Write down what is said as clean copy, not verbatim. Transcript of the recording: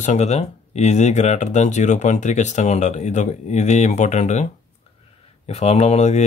చూసాం కదా, ఇది గ్రేటర్ దాన్ 0.3 ఖచ్చితంగా ఉండాలి. ఇది ఇంపార్టెంట్. ఈ ఫార్ములా మనకి.